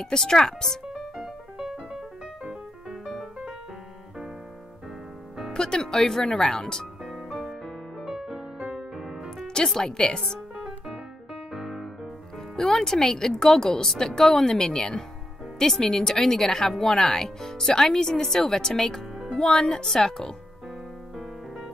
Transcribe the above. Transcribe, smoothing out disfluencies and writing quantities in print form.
The straps. Put them over and around. Just like this. We want to make the goggles that go on the minion. This minion's only going to have one eye, so I'm using the silver to make one circle.